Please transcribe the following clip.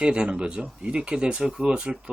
되는 거죠. 이렇게 돼서 그것을 또